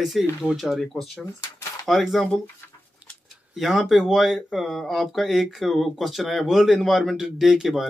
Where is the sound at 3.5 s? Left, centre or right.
Centre.